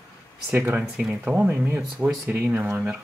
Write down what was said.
Все гарантийные талоны имеют свой серийный номер.